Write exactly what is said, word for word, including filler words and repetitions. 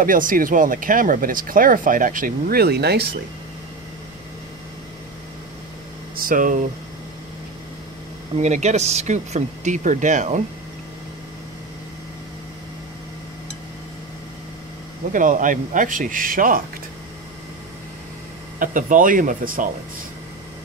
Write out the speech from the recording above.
Be able to see it as well on the camera, but it's clarified actually really nicely. So I'm gonna get a scoop from deeper down. Look at all, I'm actually shocked at the volume of the solids.